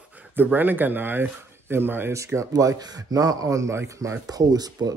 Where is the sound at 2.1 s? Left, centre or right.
Right.